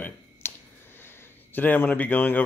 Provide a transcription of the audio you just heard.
Today I'm going to be going over